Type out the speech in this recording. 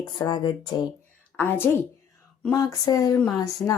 સ્વાગત છે. આજે માગસર માસના